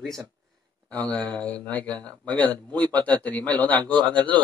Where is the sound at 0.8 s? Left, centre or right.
Centre.